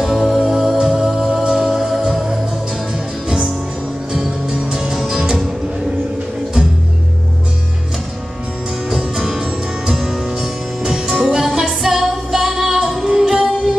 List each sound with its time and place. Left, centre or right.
0.0 s music: centre
0.7 s music: centre
3.3 s music: centre
8.9 s music: centre